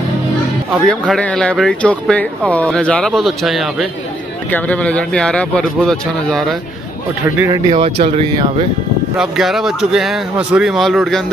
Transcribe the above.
अभी हम खड़े हैं लाइब्रेरी चौक पे और नज़ारा बहुत अच्छा है यहाँ पे। कैमरे में नज़र नहीं आ रहा पर बहुत अच्छा नज़ारा है और ठंडी ठंडी हवा चल रही है यहाँ पे। अब 11 बज चुके हैं मसूरी मॉल रोड के अंदर।